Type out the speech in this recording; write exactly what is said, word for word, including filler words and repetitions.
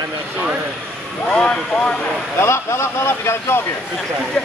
Let up, let up, let up. You got a jog here.